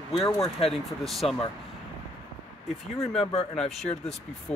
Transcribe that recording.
Where we're heading for this summer. If you remember, and I've shared this before,